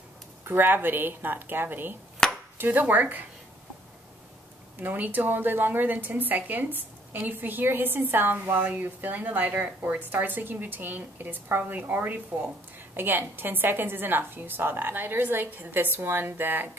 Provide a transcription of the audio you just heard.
Gravity, not gavity, do the work. No need to hold it longer than 10 seconds. And if you hear hissing sound while you're filling the lighter or it starts leaking butane, it is probably already full. Again, 10 seconds is enough, you saw that. Lighters like this one that